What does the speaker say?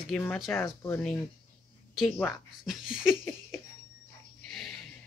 Give my child support and then kick rocks.